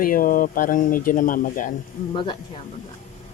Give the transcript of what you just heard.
Parang medyo namamagaan. Baga siya, baga.